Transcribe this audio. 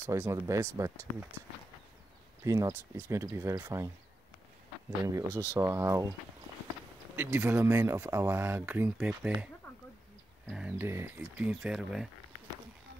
So it's not the best, but with peanuts it's going to be very fine. Then we also saw how the development of our green pepper, and it's doing very well.